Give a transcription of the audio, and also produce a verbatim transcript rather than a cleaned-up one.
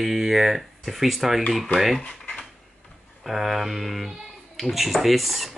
The, uh, the Freestyle Libre, um, which is this.